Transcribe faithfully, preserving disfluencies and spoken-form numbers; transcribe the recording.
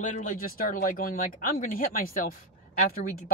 Literally just started like going like, I'm gonna hit myself after we